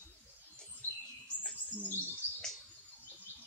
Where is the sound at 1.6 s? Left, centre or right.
Left.